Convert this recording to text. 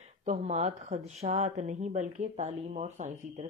तोहमात, खदशात नहीं, बल्कि तालीम और साइंसी।